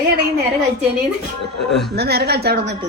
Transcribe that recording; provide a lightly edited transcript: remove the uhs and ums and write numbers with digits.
ആണെങ്കിൽ നേരെ കഴിച്ചേനെ. എന്നാ നേരെ കളിച്ചവിടെ നിന്നിട്ട്.